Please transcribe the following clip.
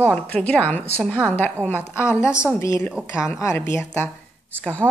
Valprogram som handlar om att alla som vill och kan arbeta ska ha.